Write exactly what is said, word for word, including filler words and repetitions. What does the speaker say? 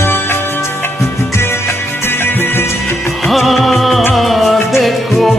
हाँ देखो।